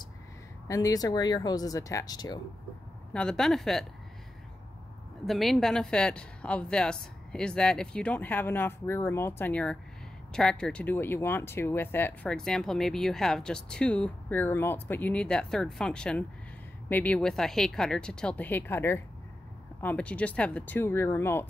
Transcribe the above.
And these are where your hose is attached to. Now the main benefit of this is that if you don't have enough rear remotes on your tractor to do what you want to with it, for example, maybe you have just two rear remotes, but you need that third function, maybe with a hay cutter to tilt the hay cutter, but you just have the two rear remotes.